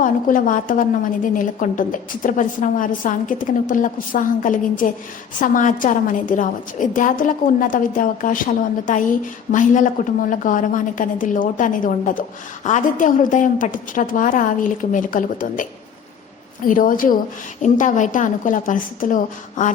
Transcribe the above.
అనుకూల వాతావరణం అనేది నెలకొంటుంది. చిత్ర పరిశ్రమ వారు సాంకేతిక నిపుణులకు ఉత్సాహం కలిగించే సమాచారం అనేది రావచ్చు. విద్యార్థులకు ఉన్నత విద్యా అవకాశాలు అందుతాయి. మహిళల కుటుంబంలో గౌరవానికి అనేది లోటు అనేది ఉండదు. ఆదిత్య హృదయం పఠించడం ద్వారా వీళ్ళకి మేలు కలుగుతుంది. ఈరోజు ఇంట బయట అనుకూల పరిస్థితులు.